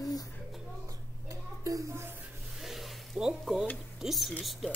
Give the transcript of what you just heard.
Welcome. This is the